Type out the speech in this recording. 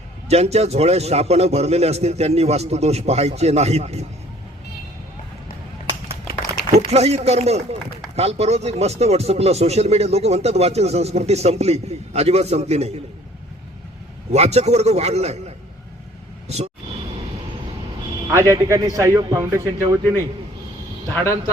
ज्यांच्या झोळ्या शापनं भरलेले असतील त्यांनी वास्तुदोष पाहायचे नाहीत. कुठलाही कर्म, काल परवाच एक मस्त व्हॉट्सअपला, सोशल मीडिया, लोक म्हणतात वाचन संस्कृती संपली. अजिबात संपली नाही. वाचक वर्ग वाढलाय. आज या ठिकाणी साईयोग फाउंडेशनच्या वतीने झाडांचा.